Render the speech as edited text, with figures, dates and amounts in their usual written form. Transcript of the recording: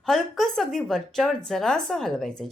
हलकंसं अगदी वरच्यावर जरासं हलवायचं.